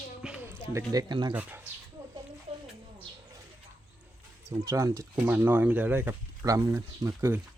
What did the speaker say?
เด็กๆกันนะครับ สงกรานต์กุมารน้อยมันจะได้กับรำกันเมื่อคืน